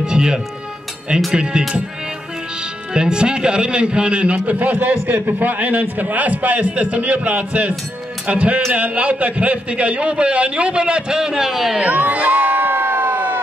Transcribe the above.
Hier endgültig den Sieg erringen können. Und bevor es losgeht, bevor einer ins Gras beißt des Turnierplatzes, ertöne ein lauter, kräftiger Jubel, ein Jubel ertöne!